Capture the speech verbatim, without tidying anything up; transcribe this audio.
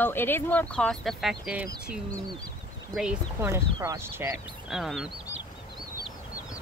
So it is more cost effective to raise Cornish cross chicks. Um,